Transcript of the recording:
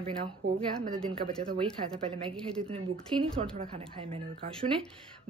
पीना हो गया, मतलब दिन का बचा था वही खाया था। पहले मैगी खाई थी, इतनी भूख थी नहीं, थोड़ा थोड़ा खाना खाया मैंने और काशू ने।